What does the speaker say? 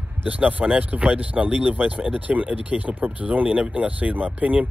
This is not financial advice. This is not legal advice for entertainment, educational purposes only, and everything I say is my opinion.